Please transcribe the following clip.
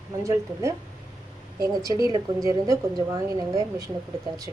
மஞ்சள் தூள் எங்கள் செடியில் கொஞ்சம் இருந்து கொஞ்சம் வாங்கினாங்க, மிஷினை கொடுத்து.